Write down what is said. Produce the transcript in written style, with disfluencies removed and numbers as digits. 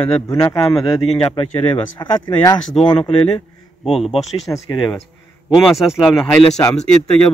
Bunaqamidi degan gaplar kerak emas. Faqatgina yaxshi duoni qilaylik, bo'ldi, boshqa hech narsa kerak emas. Bo'lmasa sizlar bilan xayrlashamiz. Ertaga.